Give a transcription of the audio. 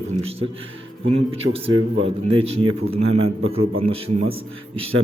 Yapılmıştır. Bunun birçok sebebi vardır. Ne için yapıldığını hemen bakılıp anlaşılmaz. İşlem